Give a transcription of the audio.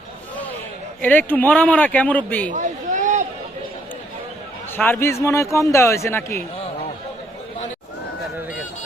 এটা একটু মরা মরা কেমন মুরব্বী? সার্ভিস মনে হয় কম দেওয়া হয়েছে নাকি?